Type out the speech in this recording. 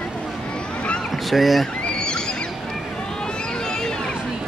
So yeah.